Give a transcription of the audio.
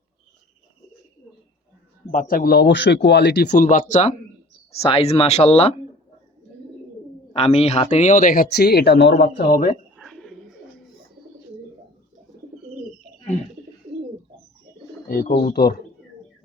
বাচ্চাগুলো অবশ্যই quality full বাচ্চা, সাইজ মাশাল্লাহ। আমি হাতে নিয়েও দেখাচ্ছি, এটা নর বাচ্চা হবে। এই কবুতর।